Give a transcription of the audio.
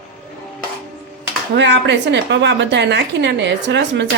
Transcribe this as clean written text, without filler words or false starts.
હવે આપણે છે ને પૌવા બધા નાખીને અને સરસ મજા.